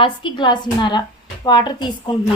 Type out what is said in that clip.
గ్లాస్కి గ్లాసున్నర వాటర్ తీసుకుంటున్నాను.